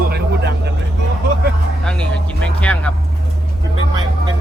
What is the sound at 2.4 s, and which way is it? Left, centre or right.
Speech, centre.